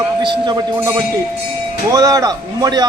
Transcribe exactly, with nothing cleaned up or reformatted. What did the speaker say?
ప్రతిష్ఠించబట్టి ఉండబట్టి కోదాడ ఉమ్మడి.